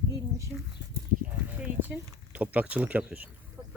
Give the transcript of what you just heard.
Giyinmişim şey için. Toprakçılık yapıyorsun.